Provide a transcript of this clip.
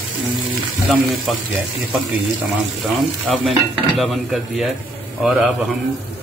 दम में पक गया, ये पक गई है तमाम के तमाम। अब मैंने चूल्हा बंद कर दिया है और अब हम।